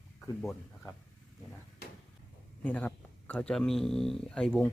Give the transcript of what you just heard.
ขึ้นบนนะครับนี่นะ นี่นะครับเขาจะมีไอ้วง